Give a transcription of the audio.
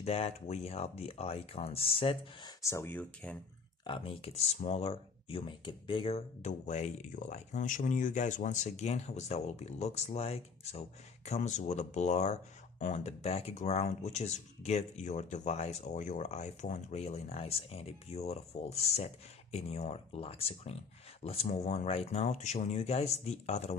That we have the icon set, so you can make it smaller, you make it bigger the way you like. Now I'm showing you guys once again how that will be looks like. So comes with a blur on the background, which is give your device or your iPhone really nice and a beautiful set in your lock screen. Let's move on right now to showing you guys the other.